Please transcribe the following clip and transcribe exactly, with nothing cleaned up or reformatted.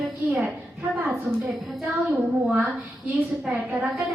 พระเกียรติ พระบาทสมเด็จพระเจ้าอยู่หัว ยี่สิบแปด กรกฎา